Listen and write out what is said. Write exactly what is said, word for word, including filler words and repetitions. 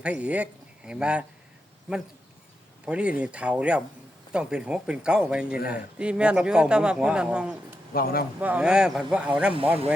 พระเอกเห็นว่า มัน พอลี่นี่เฒ่าแล้วต้องเป็นหกเป็นเก้าไปอย่างงี้นะ ตีแม่นอยู่แต่ว่าผู้นั้นห้อง เว้านำ บ่เอา เออผันว่าเอาน้ำหมอนไว้